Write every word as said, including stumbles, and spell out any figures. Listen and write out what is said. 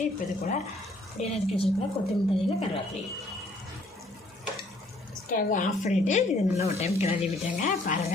இப்போ இது கூட அப்படியே நறுக்கி வச்சுருக்கிற கொத்தமல்லி தழையில், கருவேப்பிலை. ஸ்டவ் ஆஃப் பண்ணிவிட்டு இதை நல்லா ஒரு டைம் கிளறி விட்டுருங்க. பாருங்கள்.